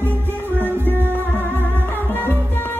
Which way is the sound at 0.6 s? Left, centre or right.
Right.